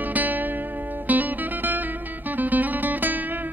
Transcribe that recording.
(no speech)